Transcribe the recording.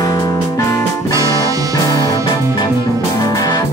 (no speech)